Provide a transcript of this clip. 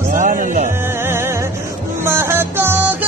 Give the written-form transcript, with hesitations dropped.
सुभान अल्लाह। महका।